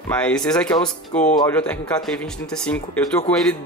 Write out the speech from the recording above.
Mas esse aqui é o Audio-Technica AT2035. Eu tô com ele.